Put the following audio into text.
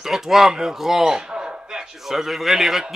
Dans toi, mon grand. Ça devrait les retenir.